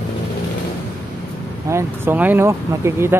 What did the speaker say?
Ayan. So ngayon oh, makikita.